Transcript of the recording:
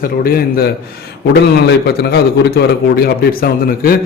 சாருடைய இந்த உடல்நிலை பார்த்தீங்கன்னா அது குறித்து வரக்கூடிய அப்டேட்ஸ் தான் வந்து எனக்கு.